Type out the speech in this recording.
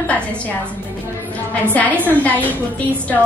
Purchase చేయాల్సి ఉంటుంది. And saris ఉంటాయి, కుర్తీస్.